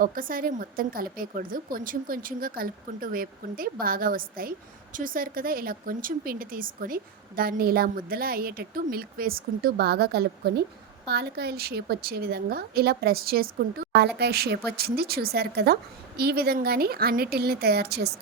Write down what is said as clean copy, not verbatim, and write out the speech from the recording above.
ఒక్కసారి మొత్తం కలిపేయకూడదు, కొంచెం కొంచెంగా కలుపుకుంటూ వేపుకుంటే బాగా వస్తాయి. చూసారు కదా, ఇలా కొంచెం పిండి తీసుకొని దాన్ని ఇలా ముద్దలా అయ్యేటట్టు మిల్క్ వేసుకుంటూ బాగా కలుపుకొని పాలకాయల షేప్ వచ్చే విధంగా ఇలా ప్రెస్ చేసుకుంటూ పాలకాయ షేప్ వచ్చింది. చూసారు కదా, ఈ విధంగానే అన్నిటిల్ని తయారు చేసుకో.